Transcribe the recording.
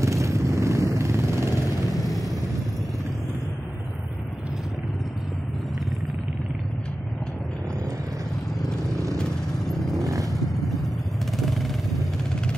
(no speech)